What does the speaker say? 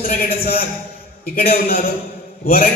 చంద్రగడ్డ sir ఇక్కడే ఉన్నారు. వరంగల్.